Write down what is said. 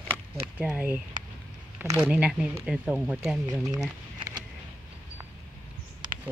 หัวใจ ข้างบนนี้นะนี่เป็นทรงหัวใจอยู่ตรงนี้นะ